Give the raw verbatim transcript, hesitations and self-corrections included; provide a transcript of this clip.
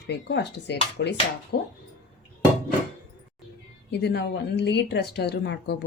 ಬೇಕೋ ಅಷ್ಟು ಸೇರಿಸ್ಕೊಳ್ಳಿ, ಸಾಕು. ಇದು ನಾವು ಒಂದು ಲೀಟ್ರ್ ಅಷ್ಟಾದರೂ ಮಾಡ್ಕೋಬೋದು.